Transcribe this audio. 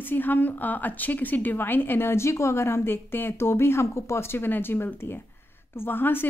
किसी हम अच्छे किसी डिवाइन एनर्जी को अगर हम देखते हैं तो भी हमको पॉजिटिव एनर्जी मिलती है, तो वहाँ से।